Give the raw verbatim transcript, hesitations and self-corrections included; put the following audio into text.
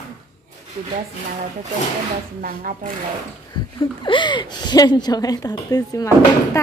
Chị đó xi măng là tôi tôi tôi xi măng ra cho lại. Hiện cho em đầu tư xi măng.